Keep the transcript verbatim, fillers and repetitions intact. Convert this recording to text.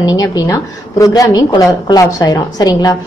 பண்ணீங்க அப்படின்னா programming collapse ஆயிரும், சரிங்களா?